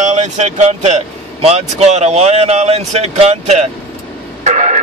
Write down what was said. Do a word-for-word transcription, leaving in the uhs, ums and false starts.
Island said contact. Mod Squad, Hawaiian Island said contact.